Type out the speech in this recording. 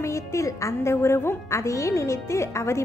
சமயத்தில் அந்த உறவும் அதையே நினைத்து அவதி.